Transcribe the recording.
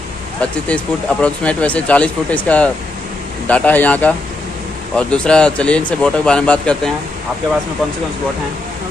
25-30 foot approximate, वैसे 40 foot इसका data है यहाँ का। और दूसरा चलिए इनसे बोटों के बारे में बात करते हैं। आपके पास में कौन सी कौन सी बोट हैं?